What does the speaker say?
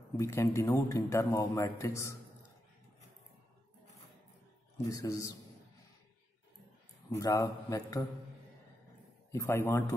We can denote in term of matrix. This is bra vector. If I want to